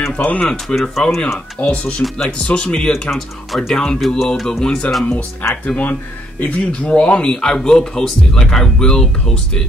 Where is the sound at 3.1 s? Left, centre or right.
Centre.